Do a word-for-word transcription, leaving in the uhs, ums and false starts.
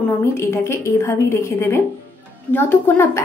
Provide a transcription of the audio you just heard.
পনেরো মিনিট এটাকে এভাবেই রেখে দেবে যতক্ষণ না।